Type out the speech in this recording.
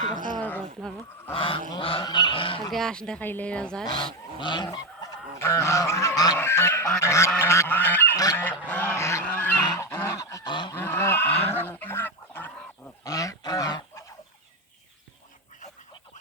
দেখতা পারবা আপনারা। আগে আঁশ দেখাইলে রাজহাঁস।